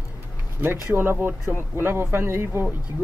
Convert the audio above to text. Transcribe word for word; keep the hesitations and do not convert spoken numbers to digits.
Make sure unavyofanya hivyo.